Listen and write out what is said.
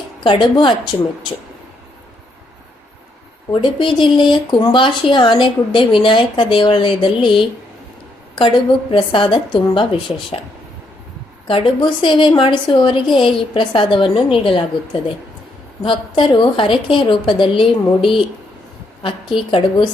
ಕಡುಬು ಅಚ್ಚುಮೆಚ್ಚು. ಉಡುಪಿ ಜಿಲ್ಲೆಯ ಕುಂಭಾಶಿಯ ಆನೆಗುಡ್ಡೆ ವಿನಾಯಕ ದೇವಾಲಯದಲ್ಲಿ ಕಡುಬು ಪ್ರಸಾದ ತುಂಬ ವಿಶೇಷ. ಕಡುಬು ಸೇವೆ ಮಾಡಿಸುವವರಿಗೆ ಈ ಪ್ರಸಾದವನ್ನು ನೀಡಲಾಗುತ್ತದೆ. ಭಕ್ತರು ಹರಕೆಯ ರೂಪದಲ್ಲಿ ಮುಡಿ ಅಕ್ಕಿ ಕಡುಬು.